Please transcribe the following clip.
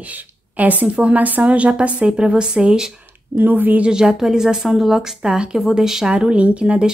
Essa informação eu já passei para vocês no vídeo de atualização do Lockstar, que eu vou deixar o link na